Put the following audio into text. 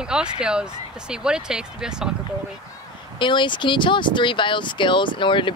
Our skills to see what it takes to be a soccer goalie. Annalese, can you tell us 3 vital skills in order to